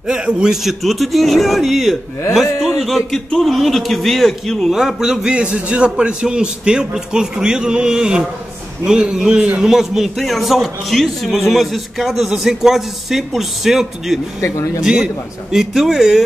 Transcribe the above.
É, o Instituto de Engenharia. Mas todos nós, porque todo mundo que vê aquilo lá, por exemplo, vê, esses dias apareceu uns templos construídos numas montanhas altíssimas, umas escadas assim, quase 100% de Tecnologia muito avançada. Então.